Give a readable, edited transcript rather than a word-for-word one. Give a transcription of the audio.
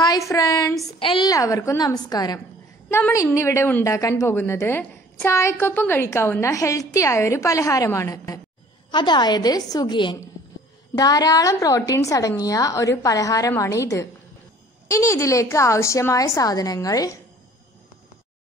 Hi friends, എല്ലാവർക്കും നമസ്കാരം. നമ്മൾ ഇന്നിവിടെ ഉണ്ടാക്കാൻ പോകുന്നത് ചായക്കൊപ്പം കഴിക്കാവുന്ന ഹെൽത്തി ആയ ഒരു പലഹാരമാണ്. അതായത് സുഖിയൻ. ധാരാളം പ്രോട്ടീൻസ് അടങ്ങിയ ഒരു പലഹാരമാണ് ഇത്. ഇനി ഇതിലേക്ക് ആവശ്യമായ സാധനങ്ങൾ: